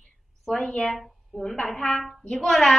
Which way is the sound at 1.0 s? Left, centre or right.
Centre.